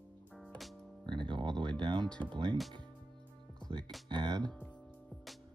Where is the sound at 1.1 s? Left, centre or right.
Right.